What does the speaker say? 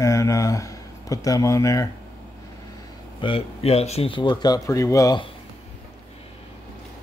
And put them on there. But yeah, it seems to work out pretty well.